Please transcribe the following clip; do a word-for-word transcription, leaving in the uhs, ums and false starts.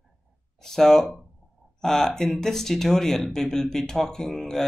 So uh, in this tutorial we will be talking uh,